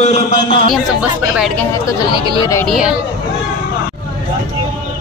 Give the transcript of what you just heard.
हम सब बस पर बैठ गए हैं तो चलने के लिए रेडी है।